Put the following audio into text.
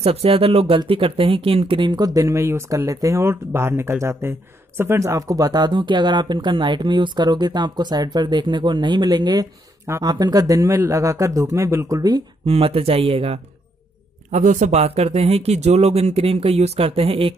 सबसे ज़्यादा लोग गलती करते हैं कि इन क्रीम को दिन में यूज़ कर लेते हैं और बाहर निकल जाते हैं। सो फ्रेंड्स, आपको बता दूं कि अगर आप इनका नाइट में यूज़ करोगे तो आपको साइड इफेक्ट देखने को नहीं मिलेंगे। आप इनका दिन में लगाकर धूप में बिल्कुल भी मत जाइएगा। अब दोस्तों बात करते हैं कि जो लोग इन क्रीम का यूज़ करते हैं एक